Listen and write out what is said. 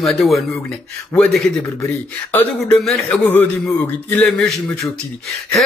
Timaada waanu ogna, waa dekada Berberiyey. Adigu dhammaan xogahoodii ma ogid, ilaa meeshii ma joogtidi.